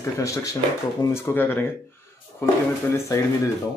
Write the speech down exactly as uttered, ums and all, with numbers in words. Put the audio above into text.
इसका कंस्ट्रक्शन है, तो अपन इसको क्या करेंगे, खोल के मैं पहले साइड में ले लेता हूँ।